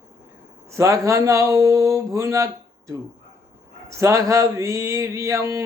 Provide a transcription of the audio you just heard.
సహనౌ భునక్తు సహ వీర్యం.